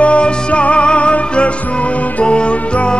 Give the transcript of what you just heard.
Gozar de su bondad.